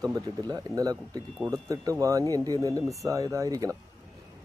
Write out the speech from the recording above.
പറ്റിയിട്ടില്ല. ഇന്നലെ ആ കുട്ടിക്ക് കൊടുത്തിട്ട് വാങ്ങി എന്റെ കയ്യിൽ നിന്ന് തന്നെ മിസ്സായതായിരിക്കണം.